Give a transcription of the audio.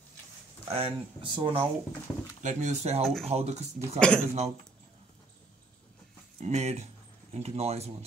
And so now let me just say how the current is now made into noise once.